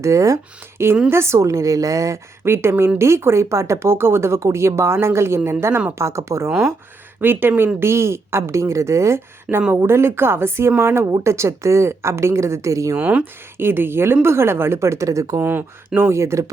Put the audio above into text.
இந்த சூழ்நிலையில் vitamin D குறைபாட்டை போக்க உதவக்கூடிய பானங்கள் என்னன்னு தான் நம்ம பார்க்க போகிறோம். விட்டமின் டி அப்படிங்கிறது நம்ம உடலுக்கு அவசியமான ஊட்டச்சத்து அப்படிங்கிறது தெரியும். இது எலும்புகளை வலுப்படுத்துறதுக்கும் நோய் எதிர்ப்பு